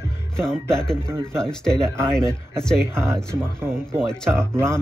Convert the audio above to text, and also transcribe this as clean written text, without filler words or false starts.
Come back into the state that I'm in. I say hi to my homeboy Top Ramen.